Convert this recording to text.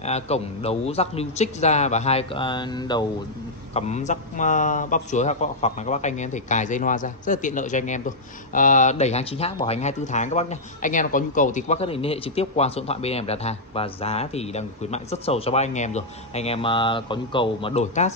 Cổng đấu rắc lưu trích ra và hai đầu cắm rắc bắp chuối hoặc là các bác anh em thể cài dây loa ra, rất là tiện lợi cho anh em thôi. Đẩy hàng chính hãng, bảo hành 24 tháng các bác nhé. Anh em có nhu cầu thì các bác có thể liên hệ trực tiếp qua số điện thoại bên em đặt hàng, và giá thì đang khuyến mại rất sâu cho bác anh em rồi. Anh em có nhu cầu mà đổi cát.